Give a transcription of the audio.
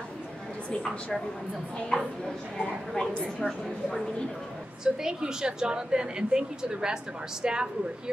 And just making sure everyone's okay and providing support when we need it. So thank you, Chef Jonathan, and thank you to the rest of our staff who are here.